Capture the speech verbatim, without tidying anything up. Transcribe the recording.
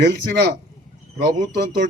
గెలిచిన ప్రభుత్వంతో.